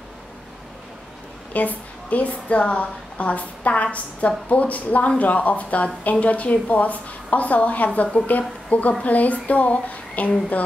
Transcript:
Yes, this the start the boot launcher of the Android TV box. Also have the Google Play Store and.